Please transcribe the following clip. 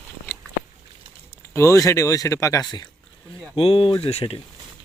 ওই সাইডে পাকা আছে, ওই যে সাইডে।